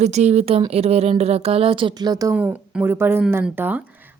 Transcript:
జీవితం 22 రకాల చెట్లతో ముడిపడి ఉందంట.